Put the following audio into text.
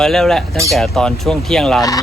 แล้วแหละตั้งแต่ตอนช่วงเที่ยงร้าน